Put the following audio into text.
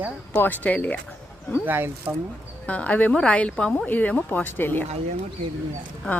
పోస్టేలియా. రాయల పాము. అవేమో రాయల పాము, ఇవేమో పోస్టేలియా. అవేమో టెర్మియా.